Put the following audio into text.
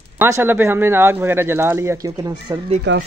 माशाल्लाह पे हमने ना आग वगैरह जला लिया, क्योंकि ना सर्दी का।